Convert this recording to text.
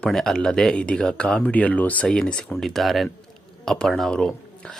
ಅಲ್ಲದೆ ಇದೀಗ ಕಾಮಿಡಿಯಲ್ಲೂ ಸೈ ಎನಿಸಿಕೊಂಡಿದ್ದಾರೆ ಅಪರ್ಣಾ ಅವರು.